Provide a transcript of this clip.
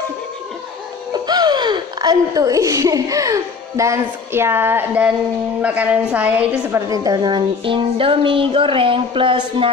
Antu. Dan ya, dan makanan saya itu seperti teman-teman, Indomie goreng plus.